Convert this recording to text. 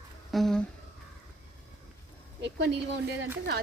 ఎక్కువ నిల్వ ఉండేదంటే.